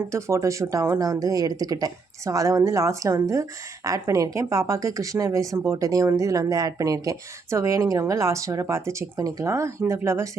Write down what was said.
Photo ஷூட்டாகவும் நான் வந்து எடுத்துக்கிட்டேன். ஸோ அதை வந்து லாஸ்ட்டில் வந்து ஆட் பண்ணியிருக்கேன். பாப்பாவுக்கு கிருஷ்ணர் வேஷம் போட்டதையும் வந்து இதில் வந்து ஆட் பண்ணியிருக்கேன். ஸோ வேணுங்கிறவங்க லாஸ்ட் வரை பார்த்து செக் பண்ணிக்கலாம். இந்த ஃப்ளவர்ஸ்.